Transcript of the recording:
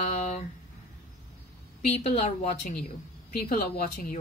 People are watching you. People are watching you.